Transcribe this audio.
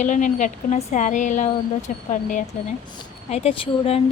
నేను కట్టుకున్న శారీ ఎలా ఉందో చెప్పండి అట్లనే. అయితే చూడండి.